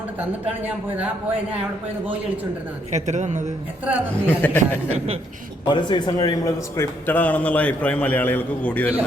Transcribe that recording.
തന്നിട്ടാണ് ഞാൻ പോയത്. ആ പോയ ഞാൻ അവിടെ പോയത് ഗോലി കളിച്ചോണ്ടിരുന്നത് മതി. എത്ര തന്നത്? എത്ര തന്നത് നീ അറിയണ്ട. ഓരോ സീസൺ കഴിയുമ്പോൾ അത് സ്ക്രിപ്റ്റഡ് ആണെന്നുള്ള അഭിപ്രായം മലയാളികൾക്ക് കൂടി വരുന്നുണ്ട്.